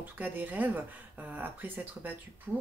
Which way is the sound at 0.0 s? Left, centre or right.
Right.